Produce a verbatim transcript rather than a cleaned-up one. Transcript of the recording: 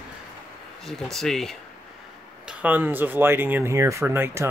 As you can see, tons of lighting in here for nighttime.